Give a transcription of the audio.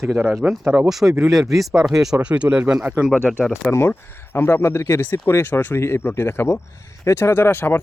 থেকে যারা আসবেন তারা অবশ্যই বিরুলিয়ার ব্রিজ পার হয়ে সরাসরি চলে আসবেন আকরান বাজার চার রাস্তার মোড়। আমরা আপনাদেরকে রিসিভ করে সরাসরি এই প্লটটি দেখাবো। এছাড়া যারা সাভার